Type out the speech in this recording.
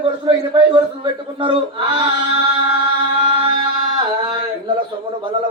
గొలుసులు ఇనుపై గొలుసులు పెట్టుకున్నారు. పిల్లల సొమ్ములు బల్లల.